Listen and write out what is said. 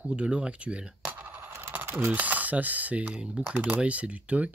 Cours de l'or actuel. Ça, c'est une boucle d'oreille, c'est du toc.